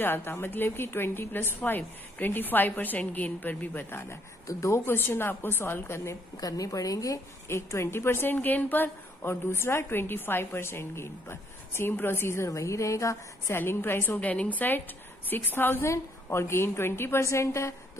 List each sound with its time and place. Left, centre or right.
0.0 s a woman's voice: left
4.5 s a woman's voice: left
6.3 s a woman's voice: left
7.4 s a woman's voice: left
13.6 s a woman's voice: left
14.2 s a woman's voice: centre; by 17.7 s left